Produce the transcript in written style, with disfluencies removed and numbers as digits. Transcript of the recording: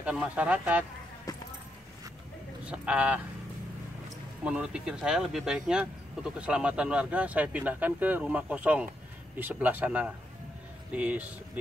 Masyarakat, menurut pikir saya lebih baiknya untuk keselamatan warga saya pindahkan ke rumah kosong di sebelah sana, di